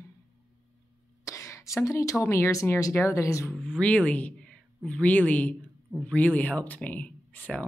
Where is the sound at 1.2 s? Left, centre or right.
Left.